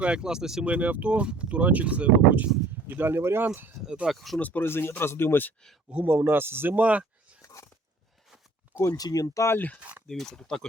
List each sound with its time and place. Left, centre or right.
0.0 s speech: centre
0.6 s speech: right
2.8 s speech: right
4.1 s speech: centre
4.4 s speech: left
4.6 s speech: left
5.9 s speech: right
6.7 s speech: right
9.0 s speech: left
10.1 s speech: centre